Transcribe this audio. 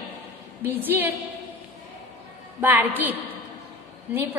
બીજી એક બાળગીતની.